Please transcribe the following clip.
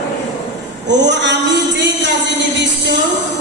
ও আমি যে কাজে নিবিষ্ট।